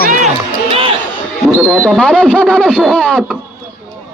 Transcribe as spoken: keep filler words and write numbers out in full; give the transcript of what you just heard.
বিপদ হতে পারে সেখানে সোহাগ।